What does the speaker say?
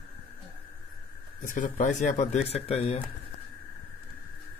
इसका जो प्राइस यहाँ पर देख सकते हैं ये।